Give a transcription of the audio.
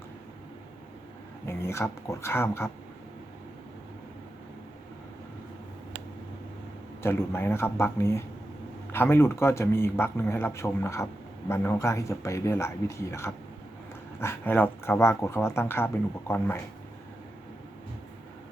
อย่างนี้ครับ กดข้ามครับ จะหลุดไหมนะครับบั๊กนี้ ถ้าไม่หลุดก็จะมีอีกบั๊กหนึ่งให้รับชมนะครับ มันค่อนข้างที่จะไปได้หลายวิธีนะครับ ให้เราคำว่ากดคำว่าตั้งค่าเป็นอุปกรณ์ใหม่